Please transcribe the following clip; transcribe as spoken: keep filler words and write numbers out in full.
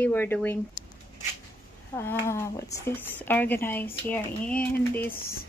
We're doing uh, what's this? Organize here in this.